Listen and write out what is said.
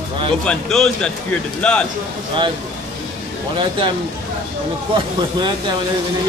Right. Upon those that fear the Lord. Right. One at a time, when the